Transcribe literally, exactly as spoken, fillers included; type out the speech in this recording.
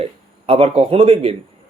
আবার কখনো দেখবেন।